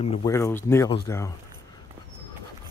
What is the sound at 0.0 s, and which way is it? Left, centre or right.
Speech, centre.